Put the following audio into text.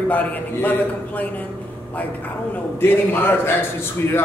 Everybody and their mother complaining. Like, I don't know. Danny Myers actually tweeted out.